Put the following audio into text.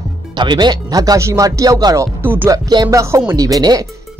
ဒါပေမဲ့နာဂါရှီမာတယောက်ကတော့သူ့အတွက်ပြိုင်ဘက်ဟုတ်မနေပဲနဲ့။